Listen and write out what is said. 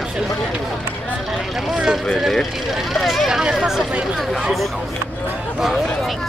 סובלת.